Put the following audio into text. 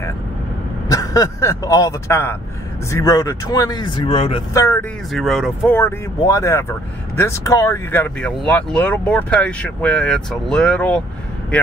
All the time. 0 to 20, 0 to 30, 0 to 40, whatever. This car, you got to be a little more patient with. It's a little,